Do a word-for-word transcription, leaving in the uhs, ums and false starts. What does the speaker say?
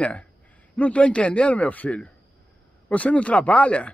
Não estou entendendo, meu filho. Você não trabalha?